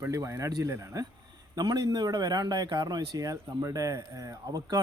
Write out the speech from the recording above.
പള്ളി വയനാട് ജില്ലയിലാണ്. നമ്മൾ ഇന്ന് ഇവിടെ വരാനുണ്ടായ കാരണം വെച്ച് കഴിഞ്ഞാൽ നമ്മളുടെ.